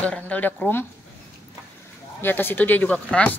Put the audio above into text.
Randall dia chrome. Di atas itu dia juga keras.